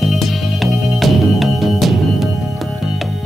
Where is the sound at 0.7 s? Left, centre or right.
Centre.